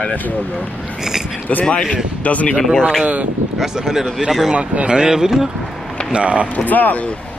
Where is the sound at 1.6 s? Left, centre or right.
Left.